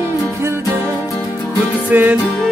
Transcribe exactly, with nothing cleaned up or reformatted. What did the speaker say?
खिल गए खुद से।